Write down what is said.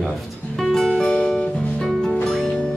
Haft.